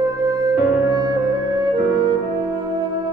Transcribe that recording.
(no speech)